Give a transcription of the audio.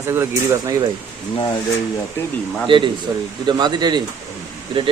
এগুলো গিরিবাস নাকি ভাই? না, এটা টেডি। টেডি, sorry, দুটো মাদি টেডি, দুটো।